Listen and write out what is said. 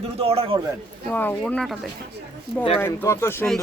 দ্রুত অর্ডার করবেন। ওয়াও, ওড়নাটা দেখেন বড় একদম। দেখেন কত সুন্দর।